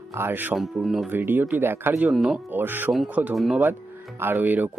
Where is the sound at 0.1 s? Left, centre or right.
Right.